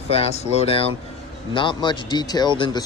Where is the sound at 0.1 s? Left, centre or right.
Left.